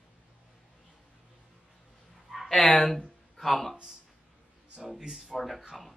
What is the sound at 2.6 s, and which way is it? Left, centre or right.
Speech, centre.